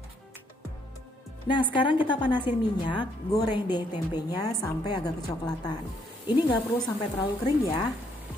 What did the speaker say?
Nah, sekarang kita panasin minyak, goreng deh tempenya sampai agak kecoklatan. Ini nggak perlu sampai terlalu kering ya.